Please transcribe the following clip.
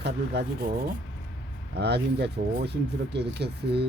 칼을 가지고 아주 이제 조심스럽게 이렇게.